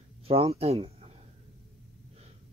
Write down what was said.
Front end。